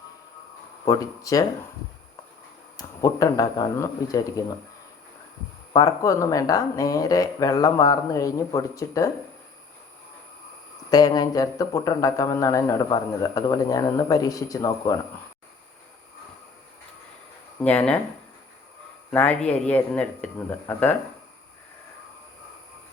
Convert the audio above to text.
പൊടിച്ച് പുട്ടുണ്ടാക്കാമെന്ന് വിചാരിക്കുന്നു. വറക്കുകയൊന്നും വേണ്ട, നേരെ വെള്ളം വാർന്നു കഴിഞ്ഞ് പൊടിച്ചിട്ട് തേങ്ങയും ചേർത്ത് പുട്ടുണ്ടാക്കാമെന്നാണ് എന്നോട് പറഞ്ഞത്. അതുപോലെ ഞാനൊന്ന് പരീക്ഷിച്ച് നോക്കുവാണ്. ഞാൻ നാഴി അരിയായിരുന്നു എടുത്തിരുന്നത്. അത്.